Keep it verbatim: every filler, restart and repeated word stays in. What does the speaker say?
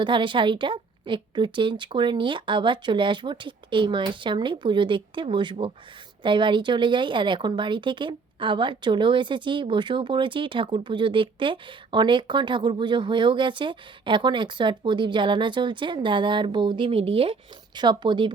তাহলে শাড়িটা একটু চেঞ্জ করে নিয়ে আবার চলে আসবো, ঠিক এই মায়ের সামনেই পুজো দেখতে বসবো। তাই বাড়ি চলে যাই। আর এখন বাড়ি থেকে আবার চলেও এসেছি, বসেও পড়েছি ঠাকুর পুজো দেখতে। অনেকক্ষণ ঠাকুর পুজো হয়েও গেছে। এখন একশো আট প্রদীপ জ্বালানো চলছে, দাদা আর বৌদি মিলিয়ে সব প্রদীপ।